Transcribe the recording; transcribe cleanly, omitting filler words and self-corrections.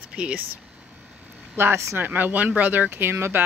Peace. Last night, my one brother came about.